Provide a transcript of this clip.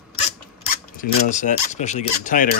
You notice that, especially getting tighter.